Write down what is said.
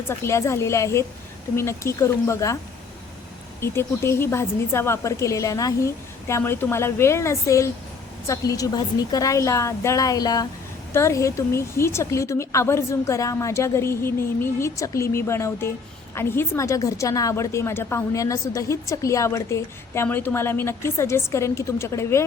चकल्या झालेल्या आहेत. तुम्ही नक्की करून बघा. इथे कुठेही भाजणीचा वापर केलेला नाही, त्यामुळे तुम्हाला वेळ नसेल चकलीची भाजणी करायला, दळायला, तर हे तुम्ही ही चकली तुम्ही आवर्जून करा. माझ्या घरी ही नेहमी हीच चकली मी बनवते आणि हीच माझ्या घरच्यांना आवडते, माझ्या पाहुण्यांनासुद्धा हीच चकली आवडते. त्यामुळे तुम्हाला मी नक्की सजेस्ट करेन की तुमच्याकडे वेळ